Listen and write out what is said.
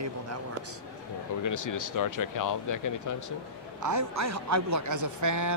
Cable networks. Are we going to see the Star Trek holodeck anytime soon? I look, as a fan.